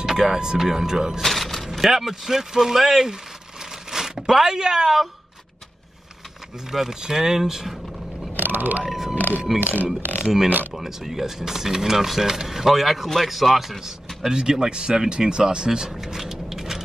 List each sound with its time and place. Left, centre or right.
0.0 s speech: centre
1.2 s a sound: centre
1.7 s speech: centre
6.7 s speech: centre
8.4 s speech: right
8.8 s speech: centre
9.6 s speech: right
10.2 s speech: centre
15.9 s a sound: centre